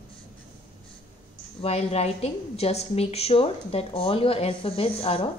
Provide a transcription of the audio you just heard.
While writing, just make sure that all your alphabets are of